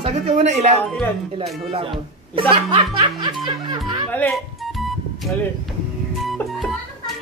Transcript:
Sagot ko muna ilan? Ilan? Ilan? Hula ko. Isa. Mali. Mali.